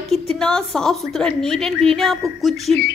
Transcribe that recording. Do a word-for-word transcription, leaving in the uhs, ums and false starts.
कितना साफ सुथरा, neat and clean है, आपको कुछ।